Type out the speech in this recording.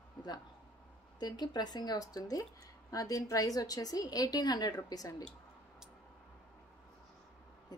ఇలా దీనికి ప్రెస్సింగ్ వస్తుంది. దీని ప్రైస్ వచ్చేసి 1800 రూపీస్ అండి.